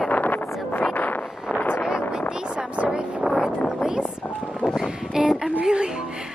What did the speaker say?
It's so pretty. It's very windy, so I'm sorry for the noise. And I'm really